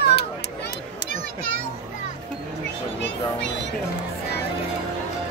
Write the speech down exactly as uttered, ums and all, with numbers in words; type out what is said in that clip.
Like look down.